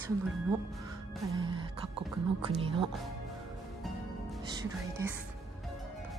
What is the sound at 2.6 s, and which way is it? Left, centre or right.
Music, centre.